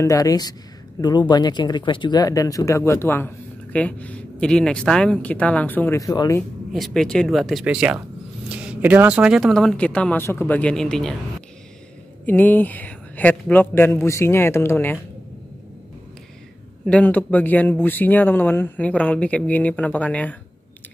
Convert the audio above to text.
Legendaris. Dulu banyak yang request juga dan sudah gua tuang. Oke, jadi next time kita langsung review oli SPC 2T spesial. Jadi langsung aja teman-teman, kita masuk ke bagian intinya. Ini head block dan businya ya teman-teman ya. Dan untuk bagian businya teman-teman, ini kurang lebih kayak begini penampakannya.